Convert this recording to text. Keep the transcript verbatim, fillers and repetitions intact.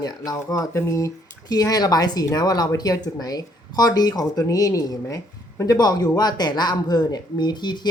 เนี่ยเราก็จะมีที่ให้ระบายสีนะว่าเราไปเที่ยวจุดไหน ข้อดีของตัวนี้นี่เห็นไหมมันจะบอกอยู่ว่าแต่ละอำเภอเนี่ยมีที่เที่ยว